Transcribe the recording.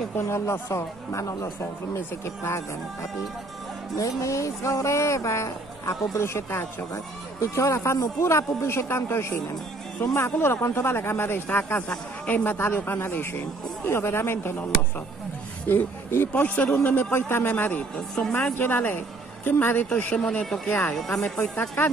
Dico, non lo so, ma non lo so, su mesi che pagano, capito? Mi scorreva a pubblicità, cioè, perché ora fanno pure la pubblicità in cinema. Insomma, allora quanto vale che mi resta a casa e mi taglio Canale 5? Io veramente non lo so. I posti dove mi porta mio marito, insomma, immagina lei che marito scimunito che hai, che mi porta a casa.